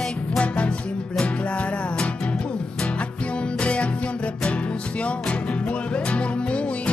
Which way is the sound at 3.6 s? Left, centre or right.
Left.